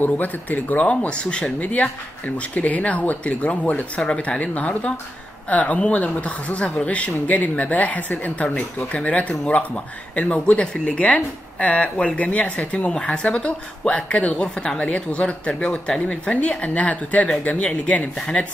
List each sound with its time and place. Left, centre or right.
0.0 s speech: left; by 1.5 s centre
1.6 s speech: left